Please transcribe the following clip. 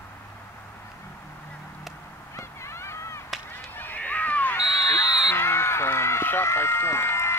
18 from shot by 20.